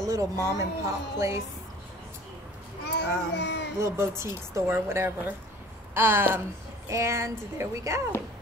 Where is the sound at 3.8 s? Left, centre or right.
Right.